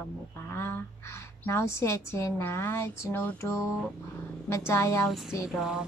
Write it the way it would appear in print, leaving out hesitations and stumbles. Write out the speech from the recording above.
မူပါ။ နှောင့်ယှက်ခြင်း၌ ကျွန်ုပ်တို့ မကျရောက်စေတော်